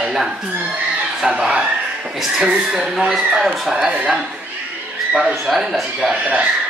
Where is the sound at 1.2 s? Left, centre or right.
Centre.